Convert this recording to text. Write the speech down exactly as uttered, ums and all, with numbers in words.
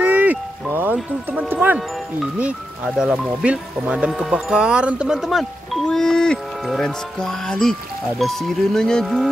Mantul teman-teman. Ini adalah mobil pemadam kebakaran teman-teman. Wih, keren sekali. Ada sirenenya juga.